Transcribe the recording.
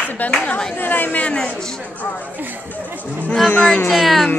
How did I manage? Love our jam.